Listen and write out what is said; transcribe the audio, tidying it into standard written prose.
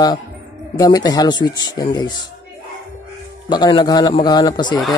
Gamit ay halo switch. Yan guys. Baka maghahanap kasi. Kaya